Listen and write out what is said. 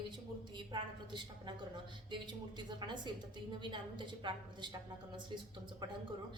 देवीची मूर्ती प्राणप्रतिष्ठापना करणं, देवीची मूर्ती जर नसेल तर ती नवीन आणून त्याची प्राणप्रतिष्ठापना करणं, श्री सुक्तमचं पठण करून.